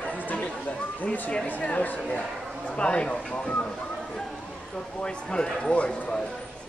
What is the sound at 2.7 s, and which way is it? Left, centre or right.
Speech, left.